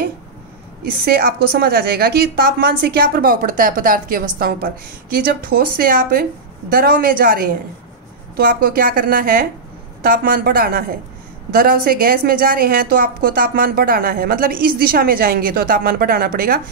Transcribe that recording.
इससे आपको समझ आ जाएगा कि तापमान से क्या प्रभाव पड़ता है पदार्थ की अवस्थाओं पर, कि जब ठोस से आप द्रव में जा रहे हैं तो आपको क्या करना है, तापमान बढ़ाना है। द्रव से गैस में जा रहे हैं तो आपको तापमान बढ़ाना है, मतलब इस दिशा में जाएंगे तो तापमान बढ़ाना पड़ेगा।